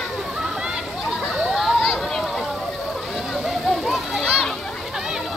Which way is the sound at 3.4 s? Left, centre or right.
Centre.